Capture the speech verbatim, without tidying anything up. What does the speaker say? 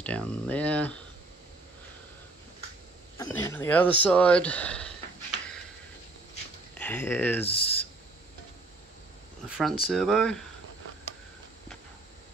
Down there, and then on the other side is the front servo.